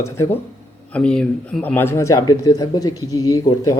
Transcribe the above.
সাথে থেকো। আমি মাঝে মাঝে আপডেট দিতে থাকবো যে কী কী কী করতে হয়।